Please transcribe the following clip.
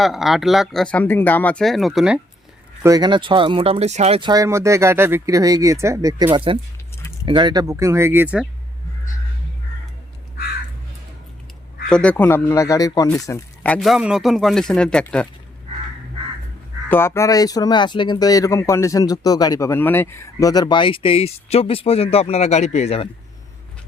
8 lakh something দাম আছে নতুনে। তো এখানে মোটামুটি 6.5-এর মধ্যে গাড়িটা বিক্রি হয়ে গিয়েছে, দেখতে পাচ্ছেন গাড়িটা বুকিং হয়ে গিয়েছে। তো দেখুন আপনারা গাড়ির কন্ডিশন, একদম নতুন কন্ডিশনের ট্র্যাক্টর। তো আপনারা এই শোরুমে আসলে কিন্তু এরকম কন্ডিশনযুক্ত গাড়ি পাবেন, মানে 2022, 23, 24 পর্যন্ত আপনারা গাড়ি পেয়ে যাবেন।